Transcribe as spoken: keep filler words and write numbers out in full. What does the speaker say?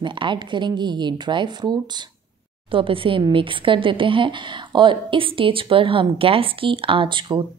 में ऐड करेंगे ये ड्राई फ्रूट्स। तो अब इसे मिक्स कर देते हैं और इस स्टेज पर हम गैस की आंच को।